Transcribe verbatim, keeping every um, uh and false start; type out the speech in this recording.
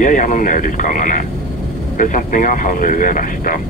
Gjennom nødutgangene. Besetninga har røde vester.